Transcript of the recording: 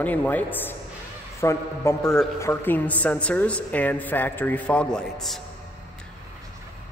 Running lights, front bumper parking sensors, and factory fog lights.